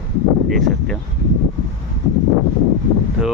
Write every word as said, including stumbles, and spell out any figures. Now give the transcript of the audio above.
देख सकते हो। तो।